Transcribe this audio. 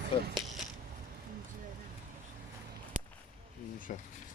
Sert. Yumuşak.